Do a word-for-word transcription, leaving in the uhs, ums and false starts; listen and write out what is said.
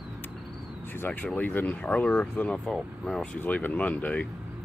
She's actually leaving earlier than I thought. Now she's leaving Monday.